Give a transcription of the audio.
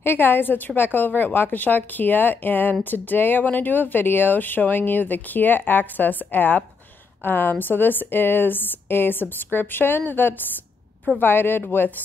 Hey guys, it's Rebecca over at Waukesha Kia, and today I want to do a video showing you the Kia Access app. So this is a subscription that's provided with